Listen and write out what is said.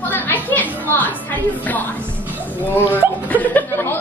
Hold on, I can't floss. How do you floss? One. No, hold